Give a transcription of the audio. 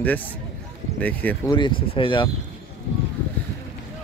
देखिए पूरी एक्सरसाइज आप।